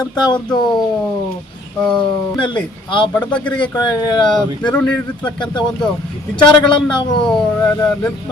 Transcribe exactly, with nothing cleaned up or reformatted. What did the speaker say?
ಅಂತ ಒಂದು ಆ, ನಲ್ಲಿ ಆ ಬಡಬಗ್ಗರಿಗೆ ಕ- ನೆರವು ನೀಡಿರ್ತಕ್ಕಂಥ ಒಂದು ವಿಚಾರಗಳನ್ನು ನಾವು ನೆನಪು.